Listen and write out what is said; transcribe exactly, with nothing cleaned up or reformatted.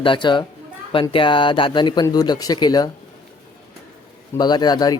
दादाचं, पण त्या दादानी पण दुर्लक्ष केलं. बघा त्या दादा.